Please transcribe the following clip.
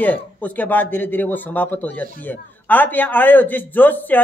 है, उसके बाद धीरे धीरे वो समाप्त हो जाती है। आप यहाँ आए हो, जिस जोश से।